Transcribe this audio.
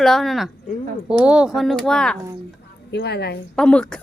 เหรอนั่นน่ะ โอ้เขานึกว่า คิดว่าอะไร ปลาหมึก